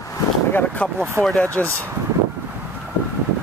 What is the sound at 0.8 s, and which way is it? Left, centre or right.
Speech, left.